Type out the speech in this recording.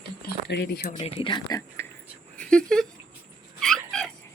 Ready, সব ready, ডাক ডাক।